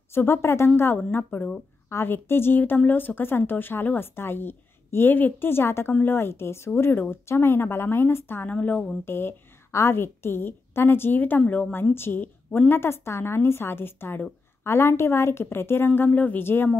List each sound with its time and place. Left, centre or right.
0.1 s a woman's voice: left
8.5 s a woman's voice: centre
9.0 s a woman's voice: left